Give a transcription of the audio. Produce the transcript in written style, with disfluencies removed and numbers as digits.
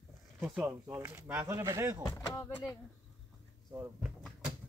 خب، سوار، سوار. مهسا بله خب. آه، بله. سوار.